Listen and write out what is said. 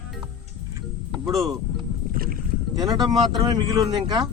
ఇప్పుడు తినడం మాత్రమే మిగిలి ఉంది ఇంకా.